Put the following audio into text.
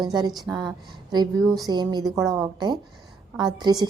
పోయినసారి ఇచ్చిన review same ఇది కూడా ఒకటే. 3.